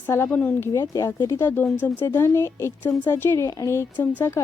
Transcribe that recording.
मसाला बनवून घेऊयात. याकरिता 2 चमचे धने, 1 चमचा जिरे आणि 1 चमचा.